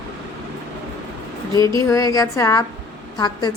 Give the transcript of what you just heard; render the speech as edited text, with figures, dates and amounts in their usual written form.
Ready হয়ে গেছে, আর থাকতে।